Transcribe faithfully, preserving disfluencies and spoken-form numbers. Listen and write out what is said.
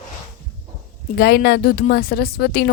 ગાયના દૂધમાં સરસ્વતીનો.